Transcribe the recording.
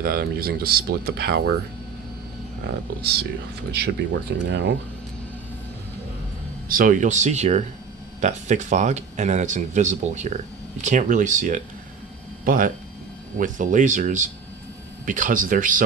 That I'm using to split the power. Let's see, hopefully it should be working now. So you'll see here that thick fog, and then it's invisible here. You can't really see it, but with the lasers, because they're so